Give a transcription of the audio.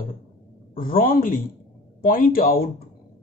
Wrongly point out.